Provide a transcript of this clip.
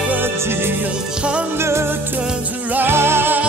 Of hunger turns her eyes.